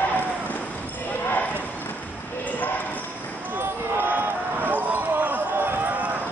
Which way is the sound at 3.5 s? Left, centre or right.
Right.